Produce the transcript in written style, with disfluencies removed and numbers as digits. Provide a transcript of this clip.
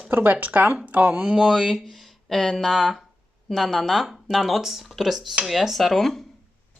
Próbeczka. O, mój na noc, który stosuję, serum.